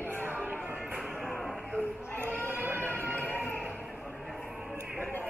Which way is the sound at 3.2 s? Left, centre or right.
Left.